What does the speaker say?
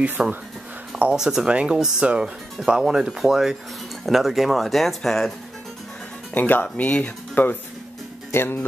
From all sets of angles, so if I wanted to play another game on a DancePad and got me both in